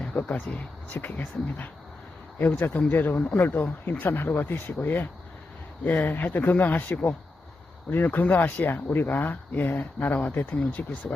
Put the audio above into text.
끝까지 지키겠습니다. 애국자 동지 여러분, 오늘도 힘찬 하루가 되시고, 예, 하여튼 건강하시고, 우리는 건강하셔야 우리가, 예, 나라와 대통령을 지킬 수가.